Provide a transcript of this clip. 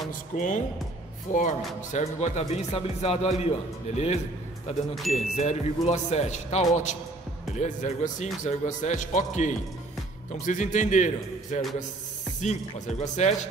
Conforme. Observe que agora tá bem estabilizado ali, ó, beleza? Tá dando o quê? 0,7, tá ótimo, beleza? 0,5, 0,7, ok. Então vocês entenderam, 0,5 para 0,7.